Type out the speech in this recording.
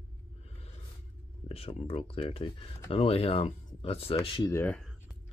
There's something broke there too. Anyway, that's the issue there.